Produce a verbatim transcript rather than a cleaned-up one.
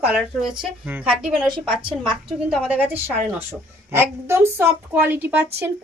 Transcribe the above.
Colour রয়েছে। খাড্ডি বেনারসি পাচ্ছেন মাত্র কিন্তু আমাদের কাছে সাড়ে নশো। একদম সফট কোয়ালিটি পাচ্ছেন।